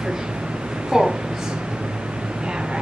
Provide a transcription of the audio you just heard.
Horse. Yeah, right.